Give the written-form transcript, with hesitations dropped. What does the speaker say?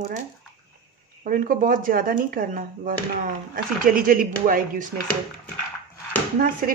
हो रहा है। और इनको बहुत ज़्यादा नहीं करना, वरना ऐसी जली जली बू आएगी उसमें से। ना सिर्फ।